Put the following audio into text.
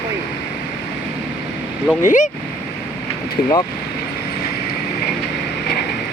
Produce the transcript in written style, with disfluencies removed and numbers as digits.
ลงอีก ถึงหรอก